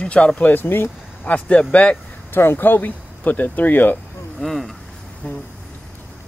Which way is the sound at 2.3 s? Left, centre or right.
Left.